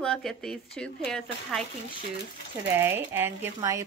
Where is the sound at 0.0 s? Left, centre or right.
Centre.